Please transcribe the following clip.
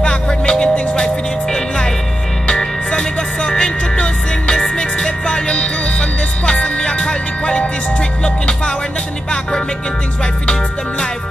Backward, making things right for the youths them life. So me go so introducing this mixtape volume 2 from this posse me I call the Quality Street, looking forward, nothing backward, making things right for the youths them life.